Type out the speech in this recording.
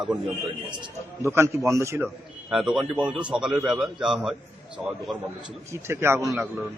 আগুন নিয়ন্ত্রণে নিয়ে এসেছি। দোকান কি বন্ধ ছিল? হ্যাঁ, দোকানটি বন্ধ ছিল। সকালের বেলা যা হয়, সকাল দোকান বন্ধ ছিল। কি থেকে আগুন লাগলো?